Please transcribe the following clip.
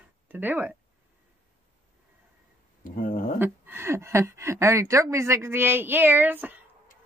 To do it. Uh-huh. Only took me 68 years.